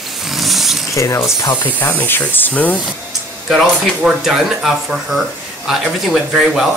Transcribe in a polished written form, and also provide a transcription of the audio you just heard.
Okay, now let's palpate that, make sure it's smooth. Got all the paperwork done for her. Everything went very well.